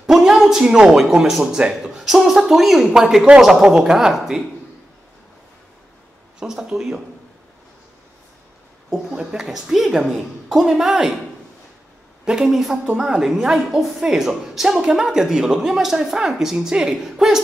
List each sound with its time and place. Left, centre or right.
0.0 s a sound: centre
0.9 s a woman's voice: centre
6.6 s a woman's voice: centre
8.9 s a woman's voice: centre
12.3 s a woman's voice: centre
12.7 s a woman's voice: centre
13.0 s a woman's voice: centre